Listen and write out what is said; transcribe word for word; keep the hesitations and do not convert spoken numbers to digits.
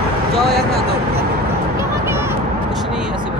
जाओ यार, मैं आता हूँ। कुछ नहीं है ऐसे।